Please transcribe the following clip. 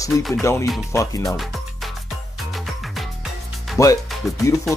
Sleep and don't even fucking know it. But the beautiful